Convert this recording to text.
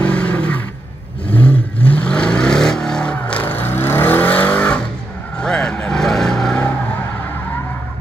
Riding that thing.